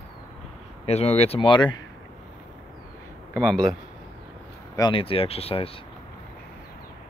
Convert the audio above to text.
You guys want to go get some water? Come on, Blue. Val needs the exercise.